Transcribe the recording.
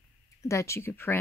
that you could print.